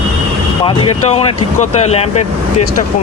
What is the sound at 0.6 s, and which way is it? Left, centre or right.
Speech, centre.